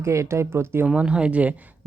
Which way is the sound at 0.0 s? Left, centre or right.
Right.